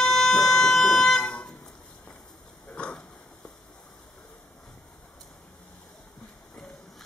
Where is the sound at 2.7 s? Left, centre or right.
Centre.